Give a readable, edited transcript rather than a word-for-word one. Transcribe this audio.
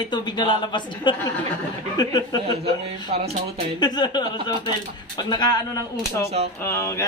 May tubig na lalabas dyan. Ayan, sabi, para sa hotel. Sa hotel. Pag nakaano ng usok, Usok. Oh,